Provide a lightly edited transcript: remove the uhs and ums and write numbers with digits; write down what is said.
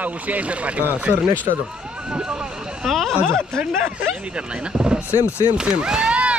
हाँ sir, next आ जाओ। ठंडा। Same same same.